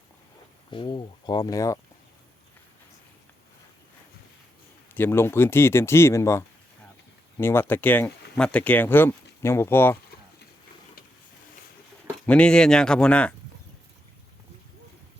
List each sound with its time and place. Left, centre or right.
0.7 s speech: centre
4.9 s speech: centre
12.2 s speech: centre